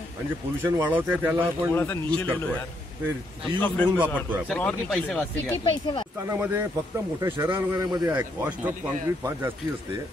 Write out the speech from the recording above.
आणि जे पोल्युशन वाढवते त्याला आपण यूज करतोय, ते रियूज म्हणून वापरतोय आपण. किती पैसे वाचतील? किती पैसे? हिंदुस्थानामध्ये फक्त मोठ्या शहरांवगैरेमध्ये आहे. Cost of concrete फार जास्ती असते.